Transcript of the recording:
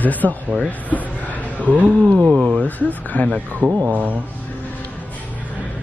Is this a horse? Ooh, this is kind of cool.